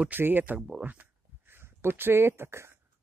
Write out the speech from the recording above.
Početak, bolan. Početak.